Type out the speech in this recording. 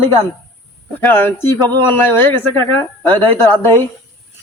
কেন? কাকা, কি খবর, অন্যায় হয়ে গেছে কাকা। এই দেই তোর হাত দেই।